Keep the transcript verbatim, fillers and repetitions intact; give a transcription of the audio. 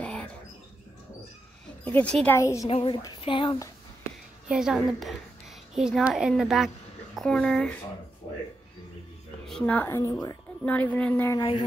Dad. You can see that he's nowhere to be found. He's not in the. He's not in the back corner. He's not anywhere. Not even in there. Not even.